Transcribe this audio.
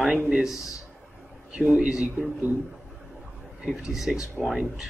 This Q is equal to 56.